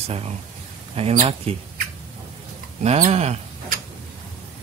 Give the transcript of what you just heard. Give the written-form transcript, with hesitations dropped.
Naikin lagi. Nah.